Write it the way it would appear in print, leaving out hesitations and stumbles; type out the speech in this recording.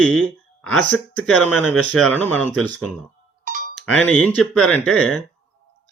ఆసక్తికరమైన విషయాలను మనం తెలుసుకుందాం. ఆయన ఏం చెప్పారంటే,